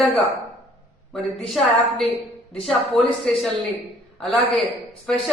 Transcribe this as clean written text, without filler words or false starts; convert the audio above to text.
విధంగా మరి దిశ యాప్ ని, దిశ పోలీస్ స్టేషన్ ని, అలాగే స్పెషల్